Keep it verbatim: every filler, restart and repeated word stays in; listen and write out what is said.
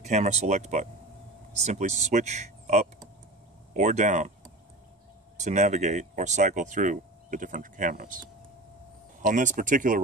Camera select button. Simply switch up or down to navigate or cycle through the different cameras. On this particular